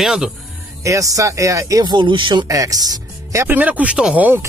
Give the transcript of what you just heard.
Vendo? Essa é a Evolution X. É a primeira custom ROM.